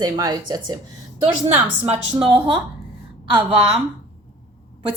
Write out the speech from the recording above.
Займаються цим. Тож нам смачного, а вам.